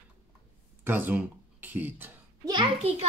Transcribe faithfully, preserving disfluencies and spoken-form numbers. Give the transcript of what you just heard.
Kazoom Kid. Wielki.